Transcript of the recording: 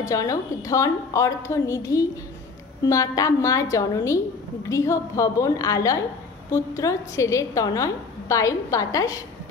জনক, ধন অর্থ নিধি, মাতা মা জননী, গৃহ ভবন আলয়, পুত্র ছেলে তনয়, বায়ু বাতাস।